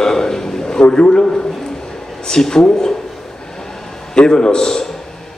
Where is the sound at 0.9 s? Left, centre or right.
Left.